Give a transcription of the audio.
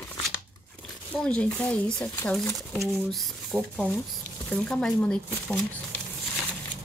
Bom, gente, é isso. Aqui tá os cupons. Eu nunca mais mandei cupons.